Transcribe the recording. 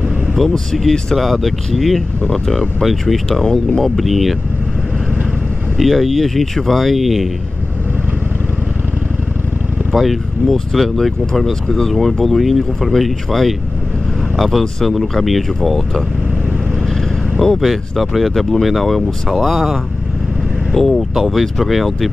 Vamos seguir a estrada aqui. Aparentemente tá rolando uma obrinha. E aí a gente vai mostrando aí conforme as coisas vão evoluindo e conforme a gente vai avançando no caminho de volta. Vamos ver se dá pra ir até Blumenau e almoçar lá, ou talvez para ganhar um tempo.